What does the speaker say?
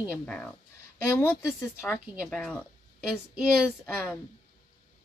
About. And what this is talking about is